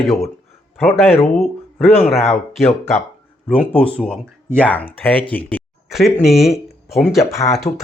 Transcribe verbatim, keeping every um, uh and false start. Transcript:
โยชน์ เพราะได้รู้เรื่องราวเกี่ยวกับหลวงปู่สวงอย่างแท้จริง คลิปนี้ผมจะพาทุก